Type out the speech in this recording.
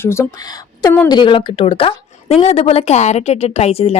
ജ്യൂസും മുന്തിരികളൊക്കെ ഇട്ട് കൊടുക്കുക. നിങ്ങൾ ഇതുപോലെ ക്യാരറ്റ് ഇട്ട് ട്രൈ ചെയ്തില്ല.